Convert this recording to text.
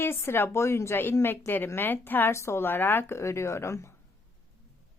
Bir sıra boyunca ilmeklerimi ters olarak örüyorum.